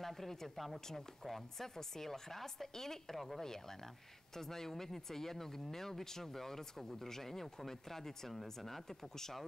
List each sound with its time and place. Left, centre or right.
0.0 s speech: centre
1.2 s speech: centre